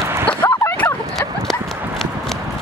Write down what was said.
Oh my god!